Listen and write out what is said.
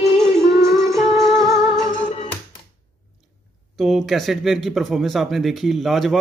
तो cassette player की performance आपने देखी, लाजवाब।